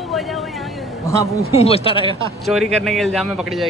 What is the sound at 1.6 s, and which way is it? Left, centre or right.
Speech, centre.